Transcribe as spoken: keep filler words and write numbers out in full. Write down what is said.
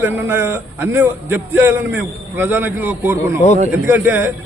ఎన్ని ఉన్నాయో అన్ని జప్తు చేయాలని మేము ప్రధానంగా కోరుకున్నాం. ఎందుకంటే.